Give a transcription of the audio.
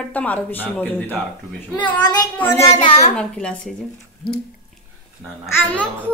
পারতাম আরো বেশি মজা হতো। নারকেল দিলে আর একটু বেশি অনেক মজা। নারকেল আছে যে। না না।